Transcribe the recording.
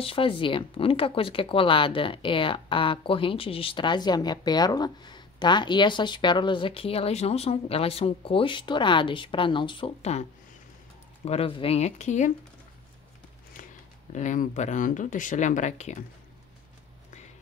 Fazer. A única coisa que é colada é a corrente de strass e a minha pérola, tá? E essas pérolas aqui, elas não são, elas são costuradas pra não soltar. Agora, eu venho aqui, lembrando, deixa eu lembrar aqui.